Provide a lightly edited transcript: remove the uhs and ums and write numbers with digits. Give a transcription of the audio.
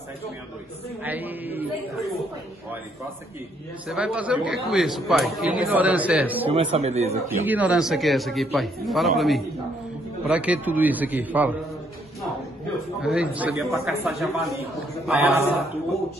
762. Aí. Olha, encosta aqui. Você vai fazer o que com isso, pai? Que ignorância é essa? Filma essa beleza aqui. Que ignorância que é essa aqui, pai? Fala pra mim. Pra que tudo isso aqui? Fala. Isso aqui é pra caçar javali. Lá em Araçatuba.